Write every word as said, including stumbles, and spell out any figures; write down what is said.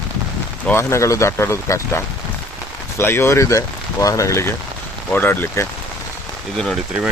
ವಾಹನಗಳು ದಾಟಾಡೋದು ಕಷ್ಟ. ಫ್ಲೈಓವರ್ ಇದೆ ವಾಹನಗಳಿಗೆ ಓಡಾಡಲಿಕ್ಕೆ. ಇದು ನೋಡಿ, ತ್ರಿವೇಣಿ.